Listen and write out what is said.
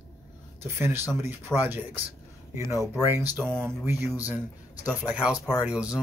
To finish some of these projects, you know, brainstorm. We using stuff like Houseparty or Zoom.